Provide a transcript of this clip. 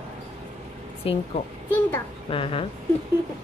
Cinco. Cinco. Ajá.